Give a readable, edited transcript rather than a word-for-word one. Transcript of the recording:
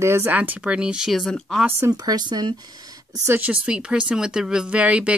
It is Auntie Berniece. She is an awesome person, such a sweet person with a very big